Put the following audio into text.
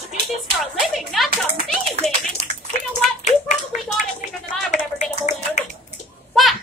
Do this for a living. That's amazing. And you know what? You probably got it bigger than I would ever get a balloon. But